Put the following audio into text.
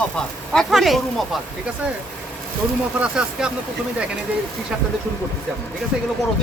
Offer. অফারে? Showroom offer, ঠিক আছে? শোরুম অফার আছে আজকে। আপনার প্রথমেই দেখেন, এই যে টি শার্টটা দিয়ে শুরু করতেছি আপনি, ঠিক আছে? এগুলো বড়।